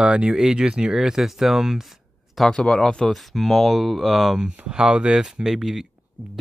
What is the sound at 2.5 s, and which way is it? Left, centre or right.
Speech, centre.